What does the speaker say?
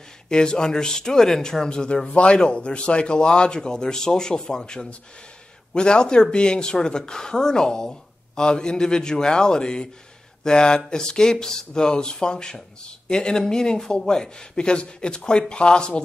Is understood in terms of their vital, their psychological, their social functions, without there being sort of a kernel of individuality that escapes those functions in a meaningful way. Because it's quite possible.